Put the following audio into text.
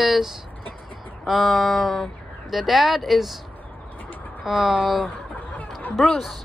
The dad is Bruce.